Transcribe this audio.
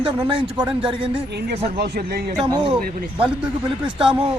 నిర్ణయించుకోవడం జరిగింది. బంద్కు పిలిపిస్తాము.